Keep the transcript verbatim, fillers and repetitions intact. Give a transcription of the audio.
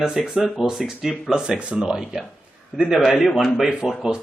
X cos sixty plus x എന്ന് വായിക്കാം. ഇതിന്റെ value one by four cos.